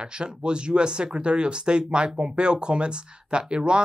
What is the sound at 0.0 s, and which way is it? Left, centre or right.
Speech, right.